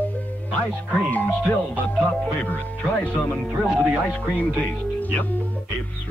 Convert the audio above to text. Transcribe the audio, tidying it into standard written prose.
Ice cream, still the top favorite. Try some and thrill to the ice cream taste. Yep, it's